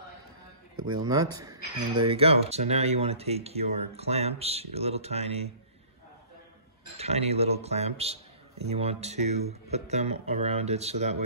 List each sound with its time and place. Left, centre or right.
0.7 s speech: right
1.3 s a man's voice: centre
7.0 s a man's voice: centre